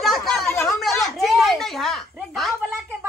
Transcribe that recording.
हमरा लोग चिन्है नहीं है। रे गांव वाला के।